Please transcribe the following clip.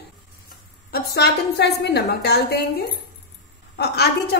अब स्वाद अनुसार इसमें नमक डाल देंगे और आधी चम्मच।